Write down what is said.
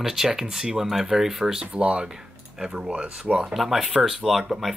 I'm going to check and see when my very first vlog ever was. Well, not my first vlog, but my